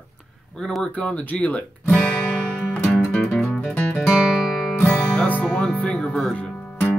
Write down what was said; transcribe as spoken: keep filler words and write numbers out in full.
We're going to work on the G lick. That's the one finger version.